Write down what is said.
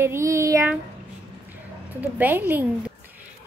Tudo bem lindo.